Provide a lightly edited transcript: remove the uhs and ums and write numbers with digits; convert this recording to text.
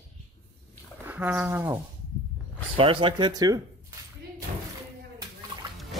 How? Stars like that too? You didn't tell me they didn't have any green.